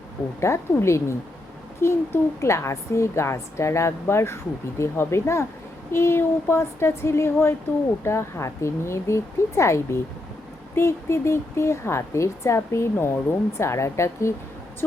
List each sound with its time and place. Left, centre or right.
0.3 s a woman's voice: left